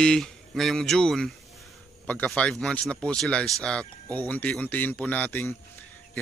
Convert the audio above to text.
Ngayong June, pagka 5 months na po sila is uunti-untiin po nating.